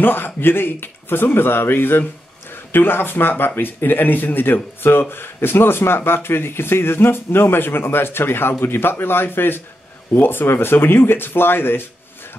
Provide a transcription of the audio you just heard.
Not Yuneec, for some bizarre reason, do not have smart batteries in anything they do. So it's not a smart battery. You can see there's no measurement on there to tell you how good your battery life is whatsoever. So when you get to fly this,